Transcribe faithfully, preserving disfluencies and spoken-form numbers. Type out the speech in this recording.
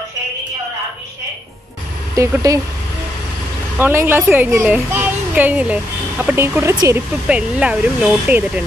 ടീക്കുട്ടി, online class കഴിഞ്ഞില്ലേ? കഴിഞ്ഞില്ലേ? അപ്പോൾ ടീക്കുട്ടിയുടെ ചെരുപ്പ് ഇപ്പം എല്ലാവരും നോട്ട് ചെയ്തിട്ടുണ്ട്.